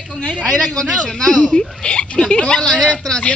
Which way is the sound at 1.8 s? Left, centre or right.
Left.